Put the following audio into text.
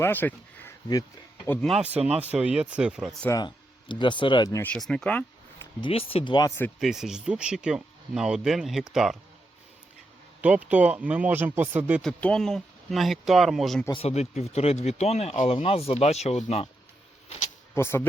Залежить від одна всього-навсього є цифра. Це для середнього часника 220 тисяч зубчиків на 1 гектар. Тобто ми можемо посадити тонну на гектар, можемо посадити 1,5-2 тони, але в нас задача одна. Посадити.